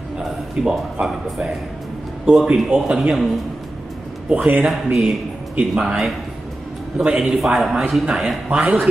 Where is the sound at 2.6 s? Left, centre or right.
Centre.